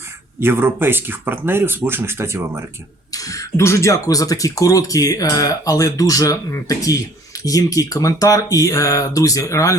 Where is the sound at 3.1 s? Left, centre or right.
Left.